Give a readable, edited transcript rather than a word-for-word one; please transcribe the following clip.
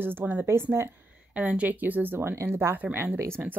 Uses the one in the basement, and then Jake uses the one in the bathroom and the basement. So